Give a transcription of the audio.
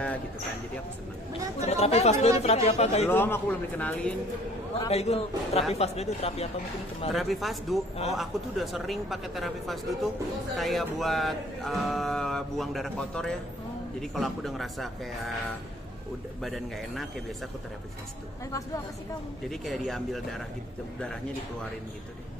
Gitu kan. Jadi aku senang. Sama terapi Fasdu itu terapi apa, Kak Igun? Belum, aku belum dikenalin. Kak Igun, terapi Fasdu itu terapi apa mungkin kemarin? Terapi Fasdu, oh aku tuh udah sering pakai terapi Fasdu tuh kayak buat buang darah kotor ya. Jadi kalau aku udah ngerasa kayak udah badan nggak enak ya biasa aku terapi Fasdu. Terapi Fasdu apa sih kamu? Jadi kayak diambil darah gitu, darahnya dikeluarin gitu deh.